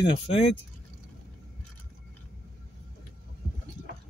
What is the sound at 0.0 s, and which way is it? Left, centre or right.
Speech, left.